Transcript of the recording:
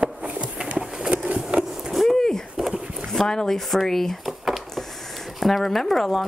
Whee! Finally free. And I remember a long